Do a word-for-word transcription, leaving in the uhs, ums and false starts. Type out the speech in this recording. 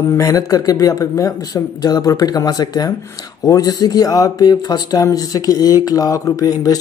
मेहनत करके भी आप इसमें इसमें ज़्यादा प्रॉफिट कमा सकते हैं। और जैसे कि आप फर्स्ट टाइम जैसे कि एक लाख रुपए इन्वेस्ट।